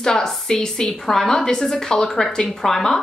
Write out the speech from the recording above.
CC Primer. This is a color correcting primer.